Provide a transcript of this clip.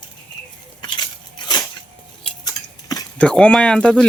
তো কমায় আনতা তুলে।